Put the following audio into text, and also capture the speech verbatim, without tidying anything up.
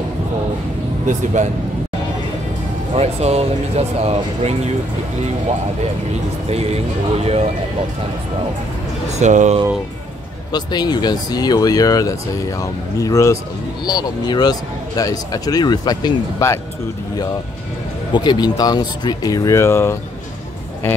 For this event. Alright, so let me just uh, bring you quickly what are they actually displaying over here at Lot ten as well. So first thing you can see over here, there's a um, mirrors, a lot of mirrors that is actually reflecting back to the uh, Bukit Bintang street area.